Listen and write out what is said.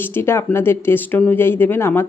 মিষ্টিটা আপনাদের টেস্ট অনুযায়ী দেবেন। আমার।